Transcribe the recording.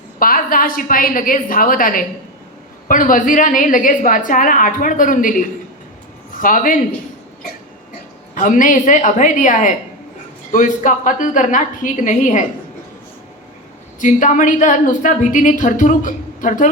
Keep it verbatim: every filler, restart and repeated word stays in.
पाच दहा शिपाई लगेच धावत आले, पण वजीराने लगेच बादशहाला आठवण करून दिली, "खाविंद, हमने इसे अभय दिया है, तो इसका कत्ल करना ठीक नहीं है." चिंतामणी तर नुसता भीतीने थरथरू थरथरू.